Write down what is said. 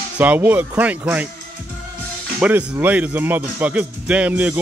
So I would crank, but it's late as a motherfucker. It's damn near